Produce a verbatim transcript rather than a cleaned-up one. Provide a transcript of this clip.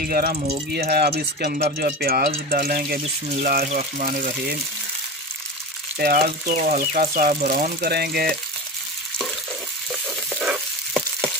गरम हो गया है। अब इसके अंदर जो है प्याज डालेंगे। बिस्मिल्लाहिर्रहमानिर्रहीम। प्याज को हल्का सा ब्राउन करेंगे।